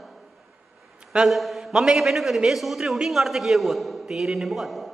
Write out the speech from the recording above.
හරිද? මම මේකේ පෙන්වන්නේ මේ සූත්‍රයේ උඩින් අර්ථ කියවුවොත් තේරෙන්නේ මොකද්ද?